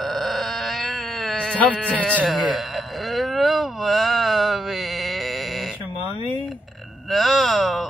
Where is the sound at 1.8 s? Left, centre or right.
Left.